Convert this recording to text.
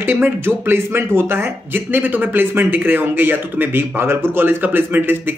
ultimate जो placement होता है, जितने भी तुम्हें प्लेसमेंट दिख रहे होंगे, या तो तुम्हें भागलपुर कॉलेज का प्लेसमेंट लिस्ट दिख